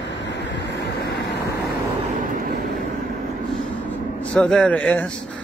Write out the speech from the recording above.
So there it is.